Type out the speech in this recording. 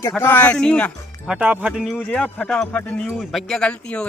फटाफट न्यूज, फटाफट न्यूज यार, फटाफट न्यूज। भैया गलती हो गई।